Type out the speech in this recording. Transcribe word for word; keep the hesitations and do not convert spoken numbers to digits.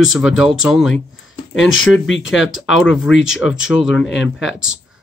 Use of adults only, and should be kept out of reach of children and pets.